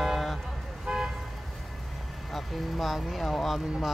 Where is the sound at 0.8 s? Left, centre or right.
Centre.